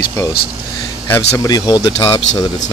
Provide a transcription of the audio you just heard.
Posts. Have somebody hold the top so that it's